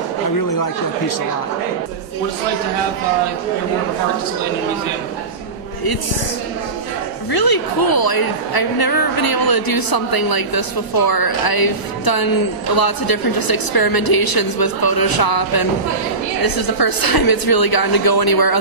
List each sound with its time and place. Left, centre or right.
0.4 s speech: left
7.3 s a woman's voice: left